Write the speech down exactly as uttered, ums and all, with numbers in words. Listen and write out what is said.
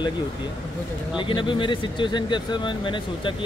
अलग ही होती है। लेकिन अभी मेरी सिचुएशन के अवसर में मैंने सोचा कि।